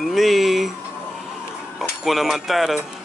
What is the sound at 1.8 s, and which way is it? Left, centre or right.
Speech, centre.